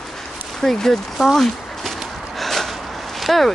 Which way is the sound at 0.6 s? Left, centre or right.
Centre.